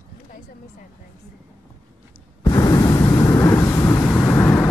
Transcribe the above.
Tayo sa may sunrise.